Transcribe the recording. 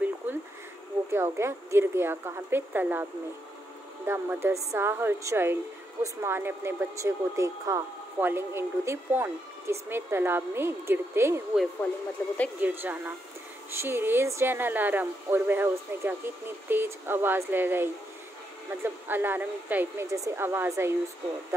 बिल्कुल वो क्या हो गया, गिर गया। कहाँ पे? तालाब में। The mother saw her child, उस माँ ने अपने बच्चे को देखा, falling into the pond, किसमें? तालाब में गिरते हुए। फॉलिंग मतलब होता है गिर जाना। She raised an alarm, और वह उसने क्या की, इतनी तेज आवाज़ लगाई, मतलब अलार्म टाइप में जैसे आवाज़ आई उसको।